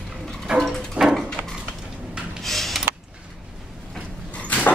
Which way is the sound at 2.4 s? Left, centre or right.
Centre.